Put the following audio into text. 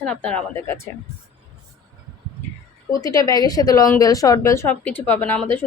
আপনারা আমাদের কাছে। প্রতিটা ব্যাগের সাথে long bell, short bell সব কিছু পাবেন আমাদের।